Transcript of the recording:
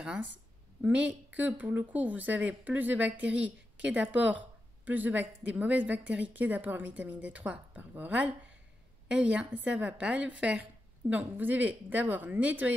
Mais que pour le coup, vous avez plus de bactéries que d'apport, plus des mauvaises bactéries que d'apport en vitamine D3 par voie orale, eh bien, ça va pas le faire. Donc, vous devez d'abord nettoyer.